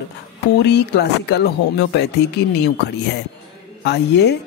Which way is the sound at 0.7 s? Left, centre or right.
Left.